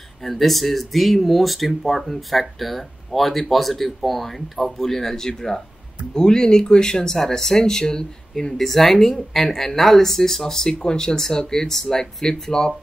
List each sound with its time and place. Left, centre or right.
0.2 s speech: centre; by 8.5 s left
8.5 s speech: centre